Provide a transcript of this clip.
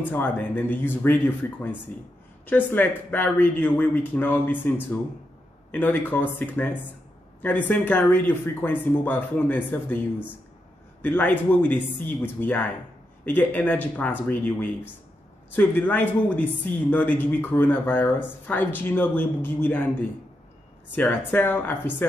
Tawa dɛn, dɛn de yuz radio frequency. Jɔs lɛk da redio we wi kin ɔl lisin to, i nɔ de kɔz siknɛs. Na di sem kayn radio frequency mobayl fon dɛnsɛf de yuz. Di layt we wi de si wit wi yay, i gɛt ɛnaji pas radio waves. So if di layt we wi de si nɔ de gi wi coronavirus, 5G nɔ go ebul gi wi dan de. Sierratel, Africell.